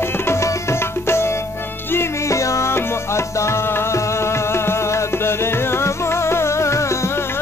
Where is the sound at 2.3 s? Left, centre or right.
Left.